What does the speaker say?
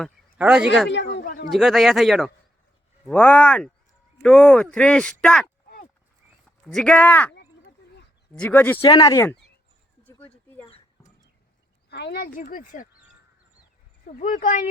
હેડો જીગર, જીગર તૈયાર થઈ ગયો. 1, 2, 3, start. જીગા, જીગો જીતશે ને આર્યન? જીગો જીતી જા. ફાઇનલ જીગુ જ છે. સુભું કોઈ.